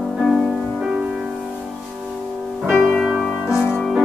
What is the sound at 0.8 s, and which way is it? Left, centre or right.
Music, centre.